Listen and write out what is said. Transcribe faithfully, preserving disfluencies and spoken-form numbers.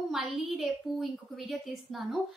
మళ్ళీ రేపు ఇంకొక వీడియో తీస్తున్నాను.